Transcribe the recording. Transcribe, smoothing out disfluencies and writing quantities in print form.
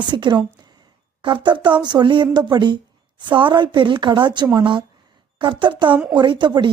வாசிக்கிறோம். கர்த்தர் தாம் சொல்லியிருந்தபடி சாராள் பேரில் கடாட்சமானார். கர்த்தர் தாம் உரைத்தபடி.